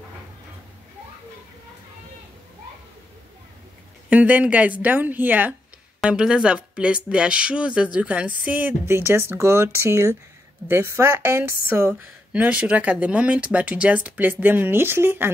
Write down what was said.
And then guys, down here, my brothers have placed their shoes. As you can see, they just go till the far end, so no shoe rack at the moment, but we just place them neatly. And